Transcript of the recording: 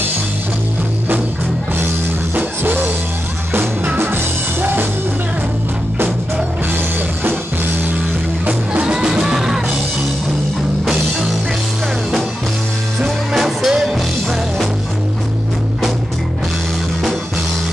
To my second mind. Oh, to listen to my second mind.